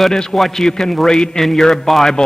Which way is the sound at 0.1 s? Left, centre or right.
Left.